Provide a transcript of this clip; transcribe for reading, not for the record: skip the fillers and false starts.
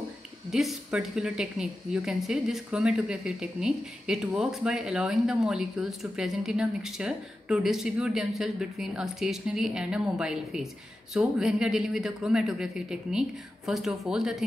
This particular technique, you can say this chromatographic technique, it works by allowing the molecules to present in a mixture to distribute themselves between a stationary and a mobile phase. So when we are dealing with the chromatographic technique, first of all the thing